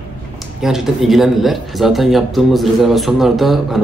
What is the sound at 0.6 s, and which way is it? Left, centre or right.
A man's voice, centre.